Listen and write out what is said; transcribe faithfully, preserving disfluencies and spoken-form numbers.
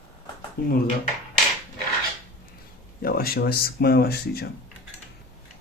Bunları da yavaş yavaş sıkmaya başlayacağım.